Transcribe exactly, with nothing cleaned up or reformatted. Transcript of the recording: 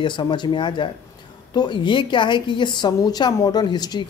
ये समझ में आ जाए। तो ये क्या है कि ये समूचा मॉडर्न हिस्ट्री।